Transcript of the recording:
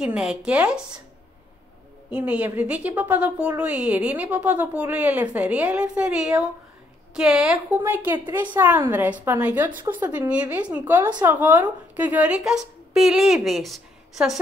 Γυναίκες είναι η Ευρυδίκη Παπαδοπούλου, η Ειρήνη Παπαδοπούλου, η Ελευθερία Ελευθερίου και έχουμε και τρεις άνδρες, Παναγιώτης Κωνσταντινίδης, Νικόλας Αγόρου και ο Γιωρίκας Πηλίδης. Σας